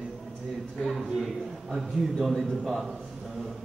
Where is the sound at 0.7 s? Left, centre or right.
Centre.